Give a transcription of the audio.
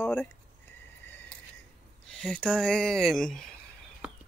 Esta es.